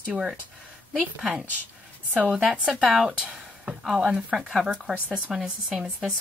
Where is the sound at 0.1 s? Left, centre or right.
Centre.